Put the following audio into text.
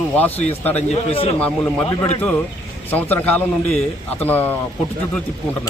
వాసు ఇస్తాడని చెప్పేసి మమ్మల్ని మభ్య పెడుతూ సంవత్సరం కాలం నుండి అతను కొట్టు చుట్టూ తిప్పుకుంటున్నాడు.